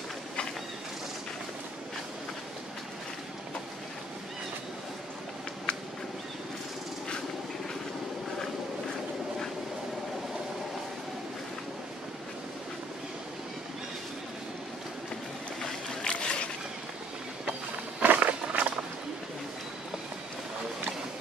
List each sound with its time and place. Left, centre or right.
5.7 s a sound: left
15.6 s boat: centre
18.0 s walk: right